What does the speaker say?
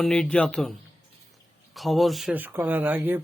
নির্যাতন। খবর শেষ করার আগে।